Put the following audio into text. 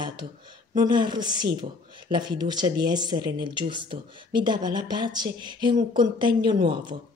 Non arrossivo, la fiducia di essere nel giusto mi dava la pace e un contegno nuovo.